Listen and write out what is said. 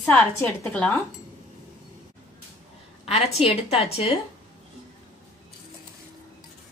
அரைச்சி எடுத்துக்கலாம். அரைச்சி எடுத்தாச்சு.